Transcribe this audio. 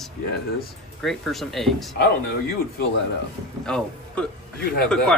Yeah, it is. Great for some eggs. I don't know. You would fill that up. Oh. You'd have that.